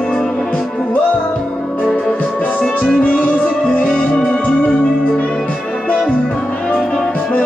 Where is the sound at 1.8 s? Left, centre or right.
Centre.